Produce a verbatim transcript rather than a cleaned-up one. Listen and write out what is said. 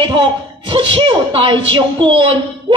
托出手大将军。